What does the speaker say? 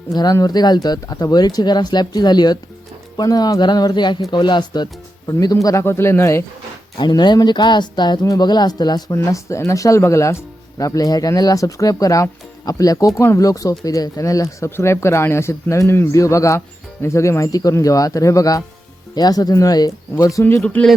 घरांवरती घालतात. आता बरीचशी घरा स्लॅबची झाली आहेत, पण घरांवरती काय काय कौला असतात. पण मी तुमका दाखवतले नळे. आणि नळे म्हणजे काय असता हे तुम्ही बघला असतलास, पण नशाल बघलास तर आपल्या ह्या चॅनलला सबस्क्राईब करा. आपल्या कोकण व्लॉग्स ऑफ चॅनलला सबस्क्राईब करा आणि असे नवीन नवीन व्हिडिओ बघा आणि सगळी माहिती करून घ्यावा. तर हे बघा, हे असं ते नळे वरसून जे तुटलेले.